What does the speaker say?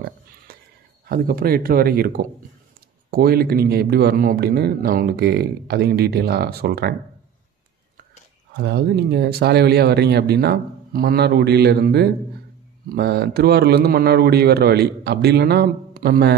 அதுக்கப்புறம் 8:30 வரைக்கும் இருக்கும். கோயிலுக்கு நீங்கள் எப்படி வரணும் அப்படின்னு நான் உங்களுக்கு அதையும் டீட்டெயிலாக சொல்கிறேன். அதாவது நீங்கள் சாலை வழியாக வர்றீங்க அப்படின்னா மன்னார்குடியிலேருந்து திருவாரூர்லேருந்து மன்னார்குடி வர்ற வழி. அப்படி இல்லைன்னா நம்ம